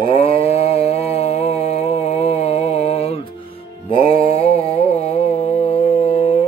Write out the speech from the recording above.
Bald.